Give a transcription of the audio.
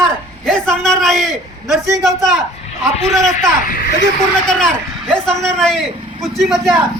हे सांगणार नाही. नरसिंहगावचा अपूर्ण रस्ता कधी पूर्ण करणार हे सांगणार नाही. कुच्चीमधल्या.